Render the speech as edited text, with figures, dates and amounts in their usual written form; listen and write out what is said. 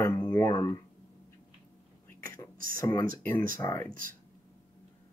I'm warm. Like someone's insides.